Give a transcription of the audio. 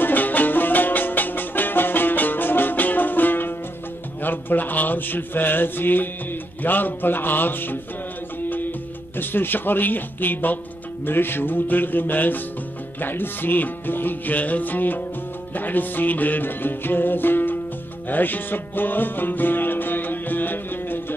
يا رب العرش الفازي، يا رب العرش الفازي، استنشق ريح طيبة من شهود الغماز، لعل الزين الحجازي، لعل الزين الحجازي، اش يصبر قلبي.